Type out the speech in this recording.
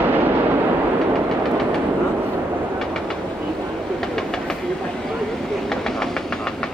(no speech)